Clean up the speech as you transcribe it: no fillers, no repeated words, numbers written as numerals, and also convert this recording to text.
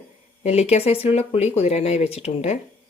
നെല്ലിക്ക സൈസിലുള്ള പുളി കുതിരാനായി വെച്ചിട്ടുണ്ട്.